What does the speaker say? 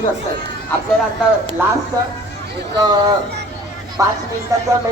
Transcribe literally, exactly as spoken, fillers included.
शकतात. आपल्याला आता लास्ट एक अ, पाच मिनिटाचा.